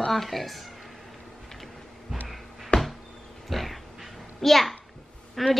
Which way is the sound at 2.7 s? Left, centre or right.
Left.